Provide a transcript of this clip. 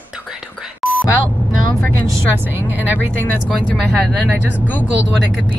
Don't cry, don't cry. Well, now I'm freaking stressing and everything that's going through my head, and I just Googled what it could be.